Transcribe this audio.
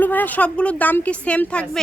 ভাইয়া সবগুলোর দাম কি সেম থাকবে?